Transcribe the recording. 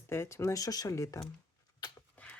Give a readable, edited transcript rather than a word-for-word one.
Ну і що шаліта?